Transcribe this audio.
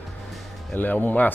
Ela é uma